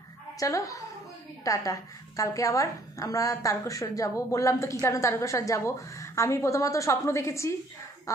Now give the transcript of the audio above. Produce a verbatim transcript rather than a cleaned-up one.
চলো টাটা, কালকে আবার আমরা তারকেশ্বর যাব। বললাম তো কী কারণে তারকেশ্বর যাব। আমি প্রথমত স্বপ্ন দেখেছি।